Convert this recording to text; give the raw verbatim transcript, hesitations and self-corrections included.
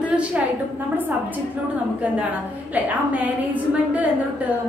തീർച്ചയായിട്ടും നമ്മുടെ സബ്ജക്റ്റിലോട്ട് നമുക്ക് എന്താണ് അല്ലെ, ആ മാനേജ്മെന്റ് എന്നൊരു ടേം.